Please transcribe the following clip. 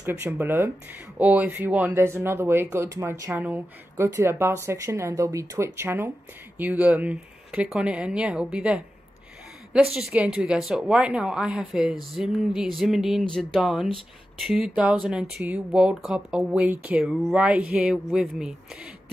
Description below, or if you want, there's another way. Go to my channel, go to the about section, and there'll be Twitch channel. You click on it and yeah, it'll be there. Let's just get into it, guys. So right now I have here Zinedine Zidane's 2002 World Cup away kit right here with me.